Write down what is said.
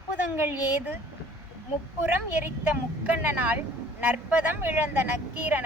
அற்புதங்கள் ஏது? முப்புரம் எரித்த முக்கண்ணனால் நற்பதம் இழந்த நக்கீரன்.